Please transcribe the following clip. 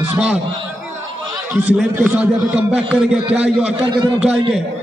उस्मान किस लेंथ के साथ यहाँ पे कमबैक करेंगे, क्या यॉर्कर की तरफ जाएंगे?